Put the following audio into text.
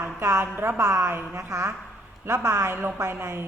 การระบายนะคะ ระบายลงไปใน